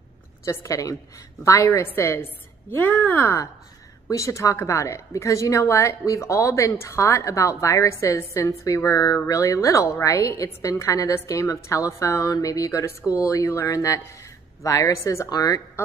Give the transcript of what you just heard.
Just kidding. Viruses. Yeah, we should talk about it because you know what? We've all been taught about viruses since we were really little, right? It's been kind of this game of telephone. Maybe you go to school, you learn that viruses aren't